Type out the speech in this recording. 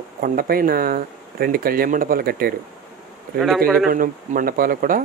కొండపైన రెండు కళ్యాణ మండపాలు కట్టారు. రెండు కళ్యాణ మండపాలు కూడా.